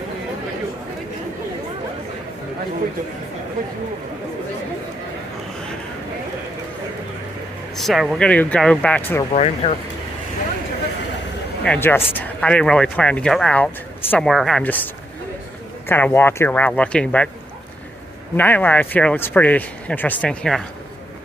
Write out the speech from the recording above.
So we're going to go back to the room here and just, I didn't really plan to go out somewhere. I'm just kind of walking around looking, but nightlife here looks pretty interesting.